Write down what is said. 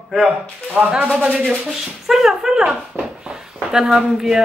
Ja. Ah, Baba geliyor. Koş. Fırla, fırla. Dann haben wir